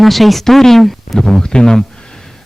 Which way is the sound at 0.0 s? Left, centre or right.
Centre.